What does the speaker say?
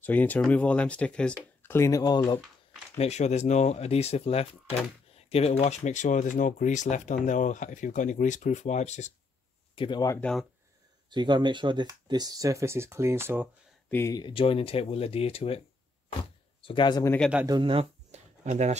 So you need to remove all them stickers, clean it all up, make sure there's no adhesive left, then give it a wash, make sure there's no grease left on there, or if you've got any greaseproof wipes, just give it a wipe down. So you got to make sure that this surface is clean so the joining tape will adhere to it. So guys, I'm going to get that done now, and then I'll